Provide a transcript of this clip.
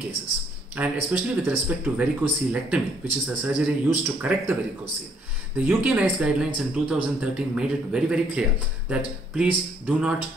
Cases, and especially with respect to varicocelectomy, which is the surgery used to correct the varicocele. The UK NICE guidelines in 2013 made it very, very clear that please do not